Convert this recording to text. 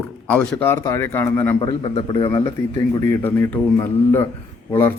ആവശ്യക്കാർ താഴെ കാണുന്ന നമ്പറിൽ ബന്ധപ്പെടുക. നല്ല തീറ്റയും കുടി ഇടനീട്ടവും നല്ല വളർച്ച.